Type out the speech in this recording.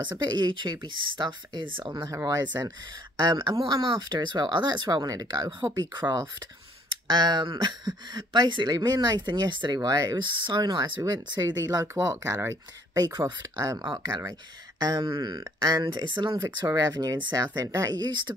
So a bit of YouTubey stuff is on the horizon. And what I'm after as well, oh, that's where I wanted to go, Hobbycraft. Basically, me and Nathan yesterday, right, it was so nice. We went to the local art gallery, Beecroft Art Gallery, and it's along Victoria Avenue in Southend. Now, it used to